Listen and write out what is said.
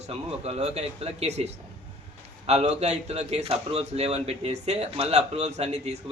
ఒక లోకాయుక్తలో కేసు వేసినారు. ఆ లోకాయుక్తలో కేసు అప్రూవల్స్ లేవని పెట్టేస్తే మళ్ళీ అప్రూవల్స్ అన్నీ తీసుకుపోయి.